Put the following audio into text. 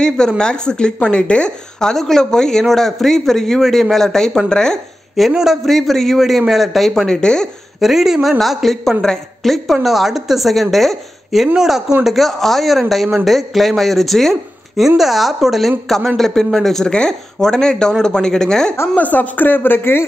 Free fire maths click பண்ணிவிட்டு அதுக்குள்ளே போய் என்னோட free fire UID மேலே டைப் பண்ணுறேன். என்னோட free fire UID மேலே டைப் பண்ணிவிட்டு ரீடீமை நான் கிளிக் பண்ணுறேன். கிளிக் பண்ண அடுத்த செகண்டு என்னோட அக்கௌண்ட்டுக்கு 1000 டைமண்டு கிளைம் ஆயிருச்சு. இந்த ஆப்போட லிங்க் கமெண்ட்டில் பின் பண்ணி வச்சுருக்கேன், உடனே டவுன்லோடு பண்ணிக்கிடுங்க. நம்ம சப்ஸ்கிரைபருக்கு